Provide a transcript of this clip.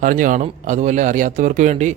അറിഞ്ഞു കാണും. അതുപോലെ അറിയാത്തവർക്ക് വേണ്ടി.